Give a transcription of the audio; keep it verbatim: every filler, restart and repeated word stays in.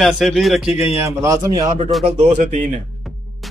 ऐसे भी रखी गई हैं। मुलाजिम यहाँ पे टोटल दो से तीन है।